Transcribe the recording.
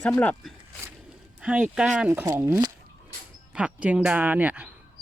สำหรับ ให้ก้านของ ผักเจียงดาเนี่ย